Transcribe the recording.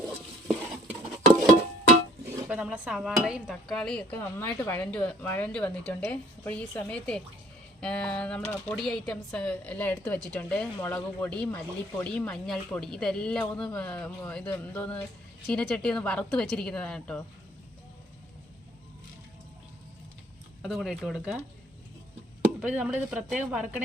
അപ്പോൾ നമ്മളെ സവാളയും തക്കാളിയും ഒക്കെ നന്നായിട്ട് വഴണ്ട് വന്നിട്ടുണ്ട്. അപ്പോൾ ഈ സമയത്തെ നമ്മൾ പൊടി ഐറ്റംസ് എല്ലാം എടുത്ത് വെച്ചിട്ടുണ്ട്. മുളക് പൊടി, മല്ലിപ്പൊടി, മഞ്ഞൾപ്പൊടി, ഇതെല്ലാം ഒന്ന് ഇത് എന്തോന്ന് ചീനച്ചട്ടി ഒന്ന് വറുത്ത് വെച്ചിരിക്കുന്നതാണ് കേട്ടോ. അതും കൂടെ ഇട്ട് കൊടുക്കുക. അപ്പോൾ ഇത് നമ്മളിത് പ്രത്യേകം വറുക്കണ.